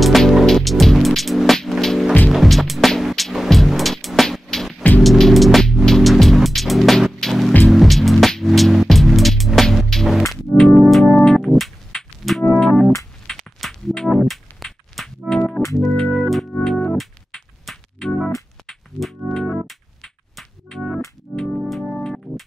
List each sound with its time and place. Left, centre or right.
0.0 s music: centre
13.3 s a sound: centre
13.9 s music: centre
15.8 s organ: centre
16.9 s music: centre
21.3 s music: right
21.6 s music: centre